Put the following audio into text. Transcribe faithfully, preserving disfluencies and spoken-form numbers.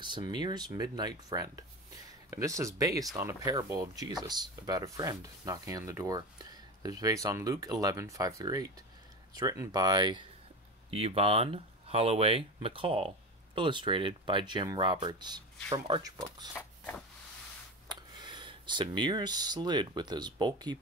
Samir's Midnight Friend. And this is based on a parable of Jesus about a friend knocking on the door. This is based on Luke eleven, five through eight. It's written by Yvonne Holloway McCall, illustrated by Jim Roberts from Arch Books. Samir slid with his bulky